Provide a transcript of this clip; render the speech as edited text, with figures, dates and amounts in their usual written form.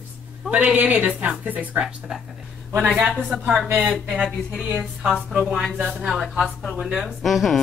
But they gave me a discount because they scratched the back of it. When I got this apartment, they had these hideous hospital blinds up and had like hospital windows.